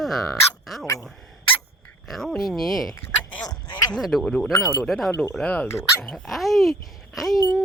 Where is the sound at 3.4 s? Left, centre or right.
Left.